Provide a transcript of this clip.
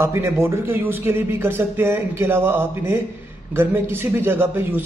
आप इन्हें बॉर्डर के यूज के लिए भी कर सकते हैं। इनके अलावा आप इन्हें घर में किसी भी जगह पे यूज।